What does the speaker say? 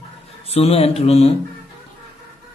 Sonu and Runu.